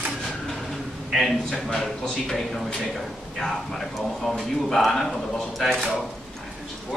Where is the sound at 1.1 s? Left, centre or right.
Centre.